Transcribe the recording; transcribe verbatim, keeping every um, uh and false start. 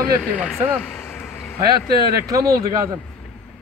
Yapıyor baksana. Hayat e, reklam oldu adam.